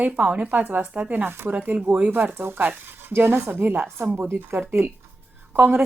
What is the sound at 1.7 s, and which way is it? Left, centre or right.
Speech, right.